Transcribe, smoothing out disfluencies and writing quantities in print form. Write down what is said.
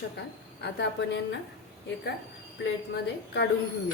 शकाल. आता आपण यांना एका प्लेटमध्ये काढून घेऊया.